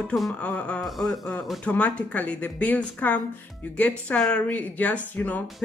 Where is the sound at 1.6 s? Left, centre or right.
Centre.